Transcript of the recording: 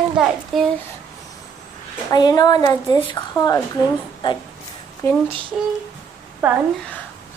Like this. You know what this called a green tea bun.